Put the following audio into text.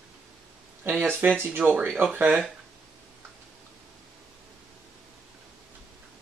And he has fancy jewelry. Okay.